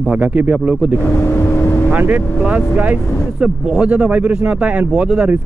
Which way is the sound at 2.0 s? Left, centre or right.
Right.